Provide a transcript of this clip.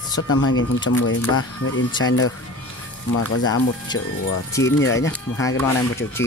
Xuất năm 2013, made in China, mà có giá 1,9 triệu gì đấy nhá. Một hai cái loa này 1,9 triệu.